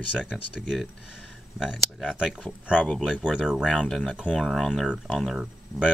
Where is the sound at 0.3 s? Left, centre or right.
Centre.